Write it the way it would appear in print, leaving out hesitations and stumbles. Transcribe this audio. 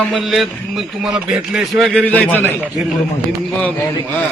म्हणले मग तुम्हाला भेटल्याशिवाय घरी जायचं नाही. हा.